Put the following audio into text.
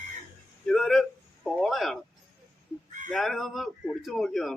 ഇതൊരു കോളയാണ്. ഞാനിതൊന്ന് കുടിച്ചു നോക്കിയതാണ്.